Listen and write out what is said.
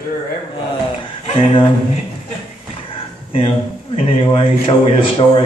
And yeah, and anyway, he told me this story.